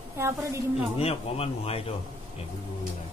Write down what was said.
ইয়াৰ ওপৰতে দি দিম ন? এনেই অকণমান মোহাৰি থ, একো কৰিব নালাগে।